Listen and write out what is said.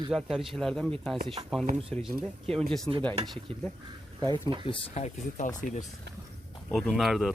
Güzel tercihlerden bir tanesi şu pandemi sürecinde ki öncesinde de aynı şekilde. Gayet mutluyuz. Herkese tavsiye ederiz. Odunlar da.